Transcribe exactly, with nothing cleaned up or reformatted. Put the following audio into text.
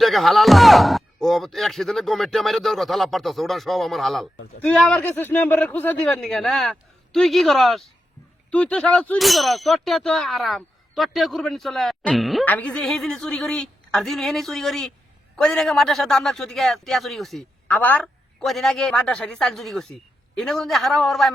টাকা হালাল। ও এক সিজনে গমের টিয়া মাইরে দেওয়ার কথা লাভ পারতাছে, ওটা সব আমার হালাল। তুই আমার কাছে মেম্বারের খোঁজা দিবার নিকা না? তুই কি করস? তুই তো সারা চুরি করস, তোর টিয়া তো আরাম, তোর টিয়া কুরবানি চলে। আমি কি যে সেই জিনিস চুরি করি আর দিন এনে চুরি করি? কয়দিন আগে মাদ্রাসা দান বাক্স থেকে টিয়া চুরি করছি, আবার কয়দিন আগে মাদ্রাসা চাল চুরি করছি। এনে কোনো হারাম আমার ভাই।